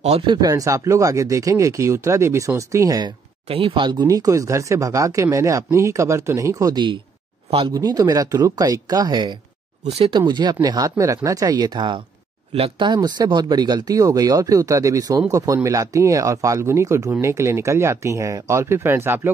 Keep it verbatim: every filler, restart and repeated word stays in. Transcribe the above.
और फिर फ्रेंड्स आप लोग आगे देखेंगे कि उत्तरा देवी सोचती हैं, कहीं फाल्गुनी को इस घर से भगा के मैंने अपनी ही कब्र तो नहीं खो दी। फाल्गुनी तो मेरा तुरुप का इक्का है, उसे तो मुझे अपने हाथ में रखना चाहिए था। लगता है मुझसे बहुत बड़ी गलती हो गई। और फिर उत्तरा देवी सोम को फोन मिलाती हैं और फाल्गुनी को ढूंढने के लिए निकल जाती हैं। और फिर फ्रेंड्स आप लोग।